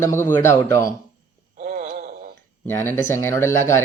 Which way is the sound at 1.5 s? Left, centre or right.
Right.